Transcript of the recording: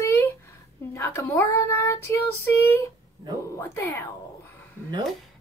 Nakamura not at TLC? Nope. What the hell? Nope.